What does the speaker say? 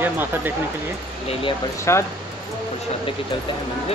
माथा टेकने के लिए। ले लिया प्रसाद, प्रसाद लेके चलते हैं मंदिर।